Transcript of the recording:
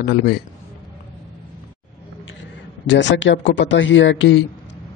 Channel में। जैसा कि आपको पता ही है कि।